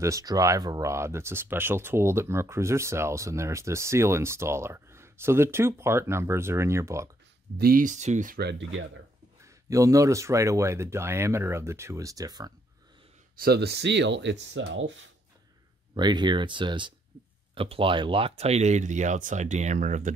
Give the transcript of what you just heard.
This driver rod, that's a special tool that Mercruiser sells, and there's this seal installer. So the two part numbers are in your book. These two thread together. You'll notice right away the diameter of the two is different. So the seal itself, right here it says, apply Loctite A to the outside diameter of the